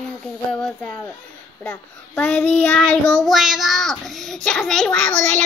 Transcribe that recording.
Que el huevo se abra. Pedí algo, huevo. Yo soy el huevo de la